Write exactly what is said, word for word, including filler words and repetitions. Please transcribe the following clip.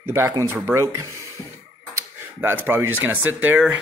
The back ones were broke. That's probably just gonna sit there.